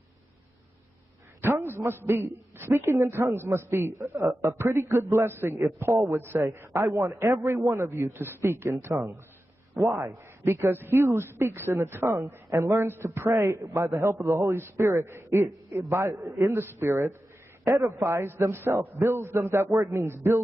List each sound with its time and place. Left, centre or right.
1.4 s a sound: right
1.8 s a woman's voice: right
8.1 s a woman's voice: right
9.9 s a man's voice: right
10.6 s a woman's voice: right